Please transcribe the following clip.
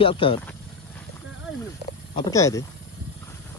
អត់កើតអត់ប្រកែទេ។